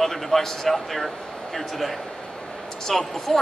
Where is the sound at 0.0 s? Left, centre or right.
Centre.